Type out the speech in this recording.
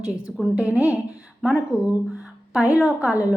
చేసుకుంటేనే మనకు పైలోకాలలో.